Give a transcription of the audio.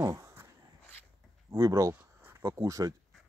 Выбрал покушать.